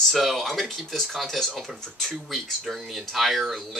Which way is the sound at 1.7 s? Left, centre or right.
Centre.